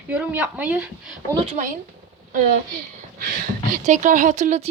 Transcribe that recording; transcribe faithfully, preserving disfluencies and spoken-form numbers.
Yorum yapmayı unutmayın. Ee, tekrar hatırlatayım.